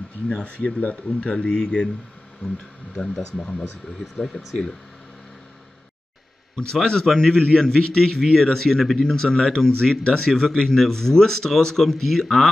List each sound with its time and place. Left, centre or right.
0.3 s speech: left
2.9 s speech: left
6.5 s speech: centre